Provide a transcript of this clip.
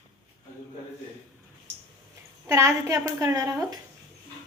तर आज इथे आपण करणार आहोत.